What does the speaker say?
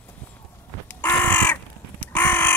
(no speech)